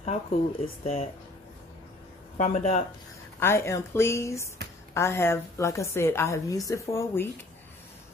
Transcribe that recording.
How cool is that? Framadate. I am pleased. I have, like I said, I have used it for a week.